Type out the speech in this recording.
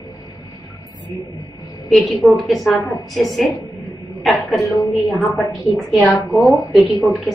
Petticoat के साथ अच्छे से टक कर लूंगी। यहाँ पर खींच के आपको पेटीकोट के।